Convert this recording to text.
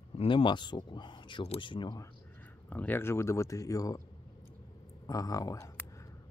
Нема соку чогось у нього. А ну як же видавити його? Ага, о.